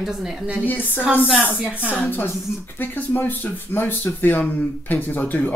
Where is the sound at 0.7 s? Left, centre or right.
Left.